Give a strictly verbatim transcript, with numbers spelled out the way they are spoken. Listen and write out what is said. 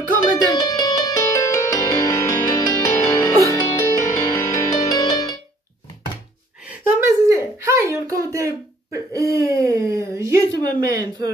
Velkommen til Ja, men skal si hei og velkommen til eh, YouTuben min for.